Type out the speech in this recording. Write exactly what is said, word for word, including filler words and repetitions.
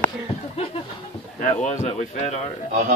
That was that we fed already? Uh-huh.